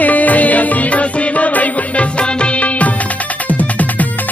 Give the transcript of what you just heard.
ஐயா சிவ சிவ வைகுண்ட சுவாமி.